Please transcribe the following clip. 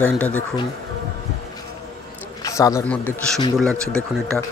ডিজাইনটা দেখুন, সাদার মধ্যে কি সুন্দর লাগছে দেখুন এটা।